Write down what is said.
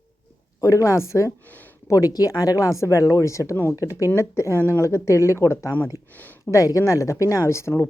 ഒരു ഗ്ലാസ് പൊടിക്ക് അര ഗ്ലാസ് വെള്ളം ഒഴിച്ചിട്ട് നോക്കിയിട്ട് പിന്നെ നിങ്ങൾക്ക് തെള്ളി കൊടുത്താൽ മതി. ഇതായിരിക്കും നല്ലത്. പിന്നെ ആവശ്യത്തിനുള്ള.